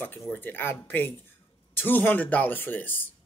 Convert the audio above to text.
Fucking worth it. I'd pay $200 for this.